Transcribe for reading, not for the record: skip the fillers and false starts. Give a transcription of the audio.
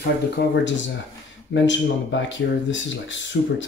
In fact, the coverage is mentioned on the back here. This is like super